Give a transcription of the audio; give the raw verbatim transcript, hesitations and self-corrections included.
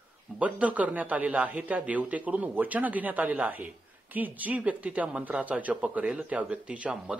बद्ध करण्यात आलेलं आहे. त्या देवतेकडून वचन घेण्यात आलेलं आहे की जी व्यक्ती त्या मंत्राचा जप करेल त्या व्यक्तीच्या मदत.